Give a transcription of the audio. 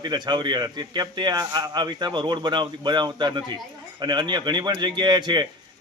છાવરિયા તે કેમ તે આ વિસ્તારમાં રોડ બનાવતા નથી? અને અન્ય ઘણી પણ જગ્યાએ છે.